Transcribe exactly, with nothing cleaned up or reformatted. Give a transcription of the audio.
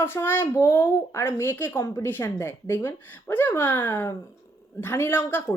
সবসময় বউ আর মেয়েকে কম্পিটিশান দেয়, দেখবেন বলছে ধানি লঙ্কা।